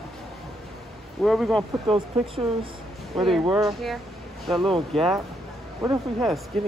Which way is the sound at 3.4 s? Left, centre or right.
Centre.